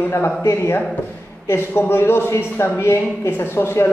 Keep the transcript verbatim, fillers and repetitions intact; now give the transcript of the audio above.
Una bacteria. Escombroidosis también, que se asocia a